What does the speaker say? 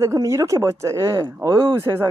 그러면 이렇게 멋져. 예. 어휴, 세상에.